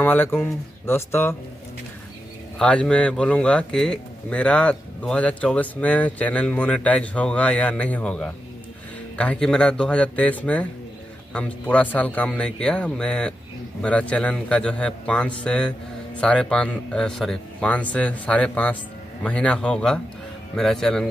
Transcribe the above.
वालेकुम दोस्तों, आज मैं बोलूँगा कि मेरा 2024 में चैनल मोनेटाइज होगा या नहीं होगा। काहे कि मेरा 2023 में हम पूरा साल काम नहीं किया। मैं मेरा चैनल का जो है 5 से 5.5 महीना होगा मेरा चैनल।